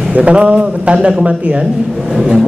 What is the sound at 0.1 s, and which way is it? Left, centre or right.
A man's voice, right.